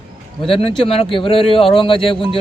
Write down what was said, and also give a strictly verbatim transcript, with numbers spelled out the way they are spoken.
మొదటి నుంచి మనకు ఎవరెవరు ఔరంగజేబు గురించి.